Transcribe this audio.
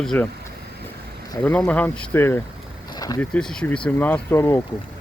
Отже, Renault Megane 4 2018 року.